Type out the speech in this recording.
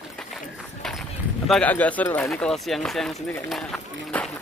Atau agak-agak sore lah ini, kalau siang-siang sini kayaknya emang.